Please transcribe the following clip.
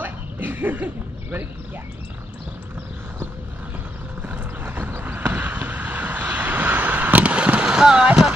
Ready? Yeah. Oh, I thought.